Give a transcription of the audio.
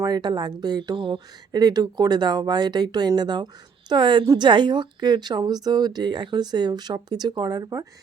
আমার এটা লাগবে, একটু এটা একটু করে দাও বা এটা একটু এনে দাও। তো যাই হোক, সমস্ত এখন সে সব কিছু করার পর।